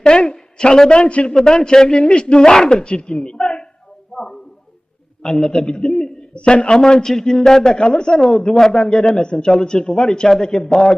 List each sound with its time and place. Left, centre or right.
0.0 s a woman's voice: left
1.4 s a man's voice: centre
4.1 s a sound: centre
5.2 s a man's voice: centre
5.5 s a man's voice: left